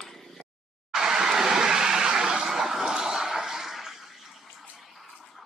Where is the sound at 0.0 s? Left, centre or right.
Centre.